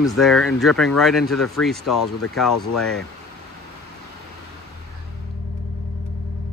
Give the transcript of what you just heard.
There and dripping right into the freestalls where the cows lay.